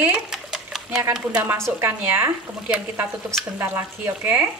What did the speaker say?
Ini akan Bunda masukkan ya. Kemudian kita tutup sebentar lagi, oke?